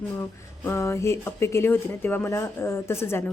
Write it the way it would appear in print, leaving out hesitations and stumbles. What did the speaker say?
हे अप्पे केले होते ना, तेव्हा मला तसं जाणवलं.